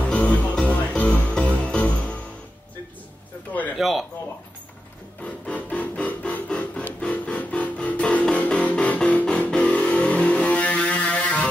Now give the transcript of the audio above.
Sitten se toinen. Joo. Kova.